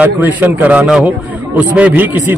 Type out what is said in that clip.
Evacuation कराना हो, उसमें भी किसी।